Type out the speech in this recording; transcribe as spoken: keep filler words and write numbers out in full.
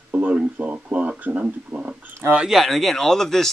Allowing for quarks and antiquarks. Uh, yeah, and again, all of this.